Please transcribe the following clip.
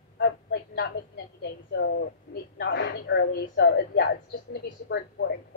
Like not missing any days, so not leaving early. So yeah, it's just going to be super important.